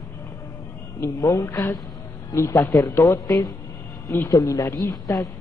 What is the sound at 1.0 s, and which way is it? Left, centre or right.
A woman's voice, left.